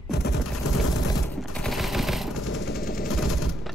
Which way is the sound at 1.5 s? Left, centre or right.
Centre.